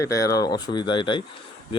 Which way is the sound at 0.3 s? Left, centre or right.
Centre.